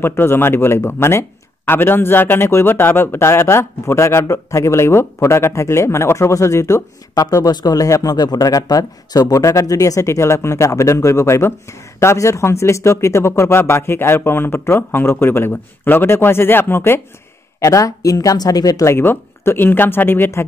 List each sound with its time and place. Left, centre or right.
0.0 s a man's voice: left
7.2 s a man's voice: left
17.6 s speech: left
18.9 s a man's voice: left